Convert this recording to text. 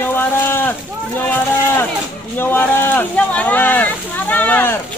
Waras, tinjau waras, tinjau waras. Sawer, sawer.